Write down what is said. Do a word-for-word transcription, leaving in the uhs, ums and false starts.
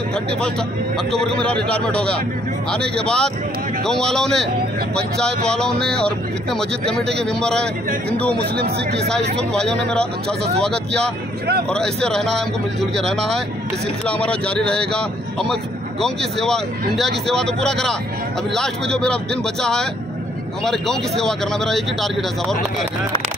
Thirty first October को मेरा retirement हो गया। आने के बाद गाँव वालों ने, पंचायत वालों ने और जितने मस्जिद कमेटी के मेंबर हैं, हिंदू, मुस्लिम, सिख, ईसाई, सब भाइयों ने मेरा अच्छा सा स्वागत किया और ऐसे रहना है, हमको मिलजुल के रहना है। ये सिलसिला हमारा जारी रहेगा। अब मैं गाँव की सेवा, इंडिया की सेवा तो पूरा करा, अभी लास्ट में जो मेरा दिन बचा है हमारे गाँव की सेवा करना मेरा एक ही टारगेट है साहब, और कोई टारगेट नहीं।